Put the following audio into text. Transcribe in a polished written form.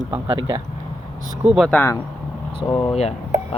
Pangkarga. Scuba tank. So, yan.